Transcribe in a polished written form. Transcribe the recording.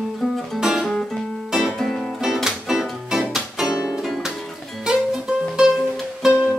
(no speech)